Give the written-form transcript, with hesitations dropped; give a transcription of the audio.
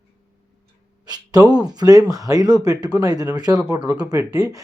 Stove flame హైలో పెట్టుకుని 5 నిమిషాల పాటు ఉడకపెట్టి.